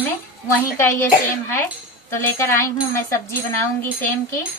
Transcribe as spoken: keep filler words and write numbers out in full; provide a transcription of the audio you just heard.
में, वहीं का ये सेम है, तो लेकर आई हूँ मैं, सब्जी बनाऊंगी सेम की।